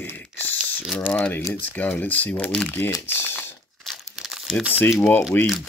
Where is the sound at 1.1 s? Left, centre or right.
Left.